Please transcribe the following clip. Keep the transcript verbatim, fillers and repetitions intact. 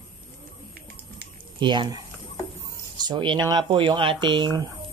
Yan. So, yan na nga po yung ating